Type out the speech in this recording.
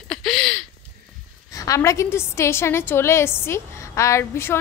আমরা কিন্তু স্টেশনে চলে এসেছি, আর ভীষণ।